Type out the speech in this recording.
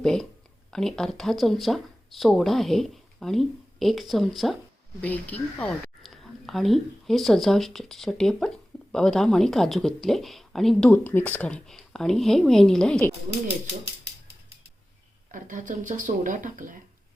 आणि अर्धा चमचा सोडा आहे आणि 1 चमचा बेकिंग पावडर. आणि हे सजावटीसाठी आपण बदाम आणि काजू घेतले आणि दूध मिक्स करणे आणि हे व्हॅनिला आहे. काढून घ्यायचं. अर्धा चमचा सोडा टाकला आहे.